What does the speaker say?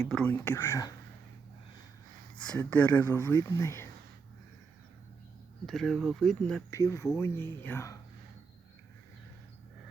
Бруньки вже. Це деревовидний. Деревовидна півонія.